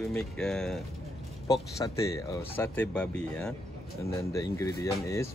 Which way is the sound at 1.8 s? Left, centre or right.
Centre.